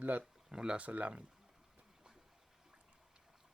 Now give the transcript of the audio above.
Kidlat mula sa langit.